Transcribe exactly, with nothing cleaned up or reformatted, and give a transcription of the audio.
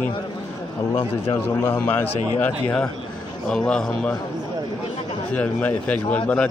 اللهم تجاوز اللهم عن سيئاتها، اللهم اغسلها بماء الثلج والبرد.